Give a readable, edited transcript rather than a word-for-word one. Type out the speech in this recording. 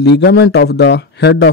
Ligament of the head of